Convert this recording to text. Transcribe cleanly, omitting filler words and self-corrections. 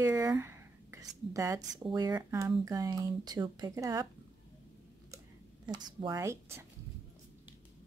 Here, because that's where I'm going to pick it up. That's white.